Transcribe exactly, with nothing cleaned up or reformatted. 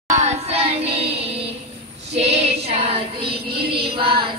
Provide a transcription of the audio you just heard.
ವಾಸನೆ ಶೇಷಾದ್ರಿಗಿರಿವಾಸ.